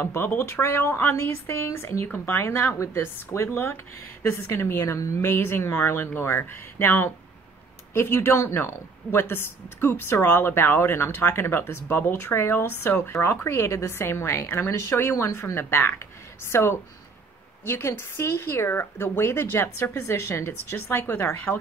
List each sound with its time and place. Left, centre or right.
0.0 s speech: left
5.3 s speech: left
15.5 s speech: left